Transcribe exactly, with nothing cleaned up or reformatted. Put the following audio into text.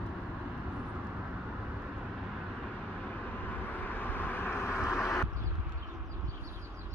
(no speech)